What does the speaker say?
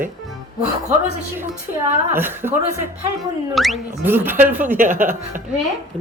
와, 걸어서 15초야. 걸어서 8분을 걸리지. 무슨 8분이야. 왜?